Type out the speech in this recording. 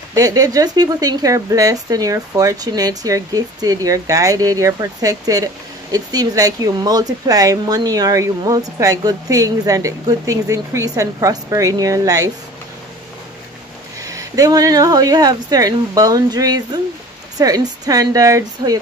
They just people think you're blessed and you're fortunate, you're gifted, you're guided, you're protected. It seems like you multiply money or you multiply good things and good things increase and prosper in your life. They want to know how you have certain boundaries, certain standards, how you